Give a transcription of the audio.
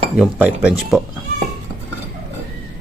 Yung pipe wrench po.